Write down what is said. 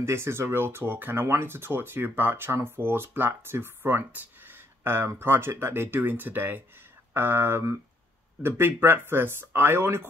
This is a Real Talk, and I wanted to talk to you about Channel 4's Black to Front project that they're doing today. The Big Breakfast, I only